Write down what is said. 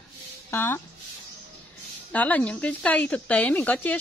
Đó. Đó là những cái cây thực tế mình có chia.